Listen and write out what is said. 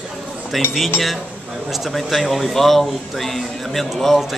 Tem vinha, mas também tem olival, tem amendoal, tem